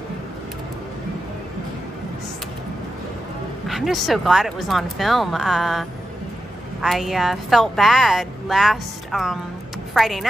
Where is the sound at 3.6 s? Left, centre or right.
Centre.